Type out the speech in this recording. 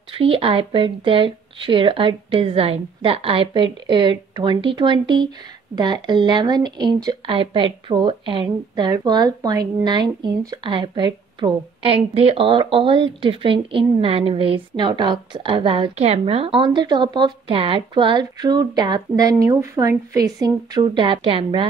Three iPads that share a design: the iPad Air 2020, the 11-inch iPad Pro and the 12.9-inch iPad Pro, and they are all different in many ways. Now talks about camera. On the top of that, 12 TrueDepth, the new front facing TrueDepth camera.